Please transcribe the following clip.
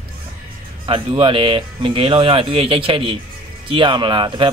အတူကလည်းမင်ဂိမ်းလောက်ရရင်သူ့ရဲ့ရိုက်ချက်တွေကြည့်ရမလားတစ်ဖက်။